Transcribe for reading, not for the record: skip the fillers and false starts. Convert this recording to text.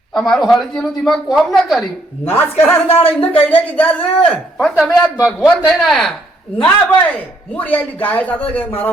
આ મારું હળજીલું દિમાગ કોમ ના કર્યું. નાચ કરવાના દાડા એમને કઈ કીધા છે. પણ તમે આજ ભગવાન થઈને આયા. ના ભાઈ, હું રિયાલી ગાય ચાલતો કે મારા.